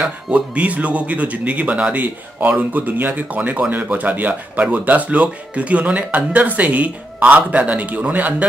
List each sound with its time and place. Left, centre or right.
0.0 s speech: centre